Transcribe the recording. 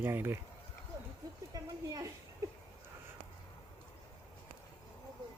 ใหญ่เลย คือจังมันเฮีย